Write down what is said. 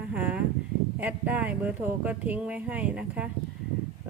หาแอดได้เบอร์โทรก็ทิ้งไว้ให้นะคะ